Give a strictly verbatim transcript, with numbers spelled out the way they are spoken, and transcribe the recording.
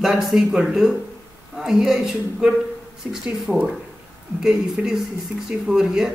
That's equal to, uh, here you should get sixty-four. Okay, if it is sixty-four here.